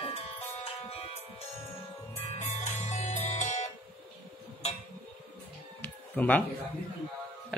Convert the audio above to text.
Bambang.